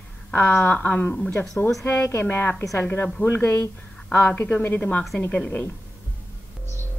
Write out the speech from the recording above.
मुझे अफसोस है कि मैं आपकी सालगिरह भूल गई क्योंकि वो मेरे दिमाग से निकल गई।